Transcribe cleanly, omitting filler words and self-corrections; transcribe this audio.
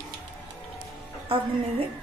अब हम इसे